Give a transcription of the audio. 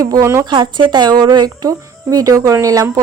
বোনও খাচ্ছে, তাই ওরও একটু ভিডিও করে নিলাম।